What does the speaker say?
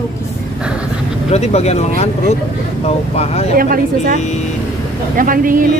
Berarti bagian lengan, perut, atau paha yang paling susah, yang paling dingin.